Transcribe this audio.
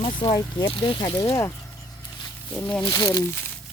มาซอยเก็บเด้อค่ะเด้อ เจเมนเพิ่น